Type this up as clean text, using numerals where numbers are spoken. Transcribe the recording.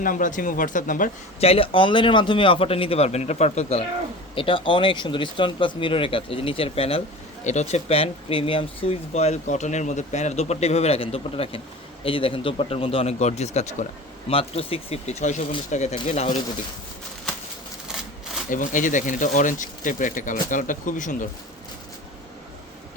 Number আছে, WhatsApp number, চাইলে অনলাইনের মাধ্যমে অফারটা নিতে পারবেন। এটা পার্পল কালার, এটা অনেক সুন্দর, স্টোন প্লাস মিররের কাজ। এই যে নিচের প্যানেল, এটা হচ্ছে pan, premium Swiss voile কটনের মধ্যে প্যানেল। দোপাট্টা এভাবে রাখেন, দোপাট্টা রাখেন। এই যে দেখেন, দোপাট্টার মধ্যে অনেক গর্জিয়াস কাজ করা। মাত্র 650, 650 টাকায় থাকবে লাহোরি বুটিক্স। এবং এই যে দেখেন, এটা অরেঞ্জ টাইপের একটা কালার, কালারটা খুবই সুন্দর।